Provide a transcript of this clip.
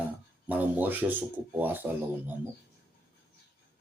మనం మోషే ఉపవాసాల్లో ఉన్నాము.